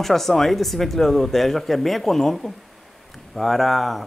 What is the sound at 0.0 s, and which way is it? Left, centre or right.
Speech, centre.